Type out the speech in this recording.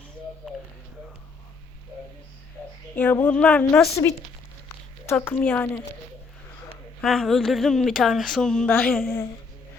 Ya bunlar nasıl bir takım yani? Ha, öldürdüm bir tane sonunda.